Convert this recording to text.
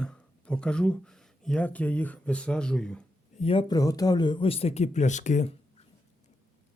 Покажу, як я їх висаджую. Я приготовлюю ось такі пляшки.